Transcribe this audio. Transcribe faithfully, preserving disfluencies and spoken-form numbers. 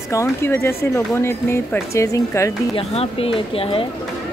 Discount की वजह से लोगों ने इतनी परचेजिंग कर दी। यहाँ पे ये क्या है?